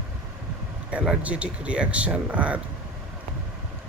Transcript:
অ্যালার্জেটিক reaction আর।